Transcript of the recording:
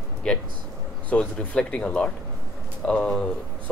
gets. So it's reflecting a lot. So